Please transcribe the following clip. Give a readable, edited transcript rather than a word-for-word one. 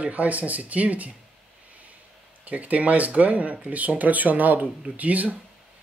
High Sensitivity, que é que tem mais ganho, né? Aquele som tradicional do Diezel.